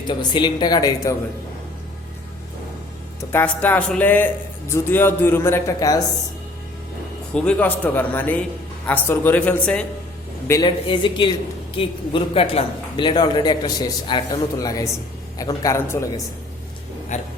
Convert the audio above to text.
দিতে হবে, সিলিংটা কাটে দিতে হবে। তো কাজটা আসলে যদিও দুই রুমের একটা কাজ, খুবই কষ্টকর। মানে আস্তর করে ফেলছে, ব্লেড এই যে কি কি গ্রুপ কাটলাম, ব্লেড অলরেডি একটা শেষ, আর একটা নতুন লাগাইছি, এখন কারেন্ট চলে গেছে। আর।